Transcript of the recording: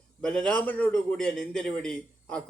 ബലരാമനോടുകൂടിയ നിന്തിരുവടി. ആ.